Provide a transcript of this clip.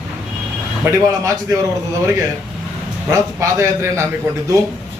ಮಡಿವಾಳ ಮಾಚಿದೇವರ ವೃತ್ತದವರೆಗೆ ಬೃಹತ್ ಪಾದಯಾತ್ರೆಯನ್ನು ಹಮ್ಮಿಕೊಂಡಿದ್ದು.